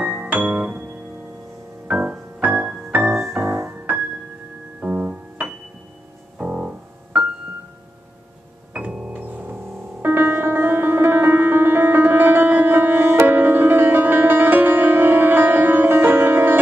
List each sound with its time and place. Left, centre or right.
0.0 s piano: right
1.9 s music: centre
3.5 s music: right
6.3 s piano: centre
8.7 s music: centre
10.0 s music: right